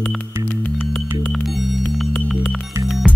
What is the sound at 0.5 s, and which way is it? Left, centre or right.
Music, centre.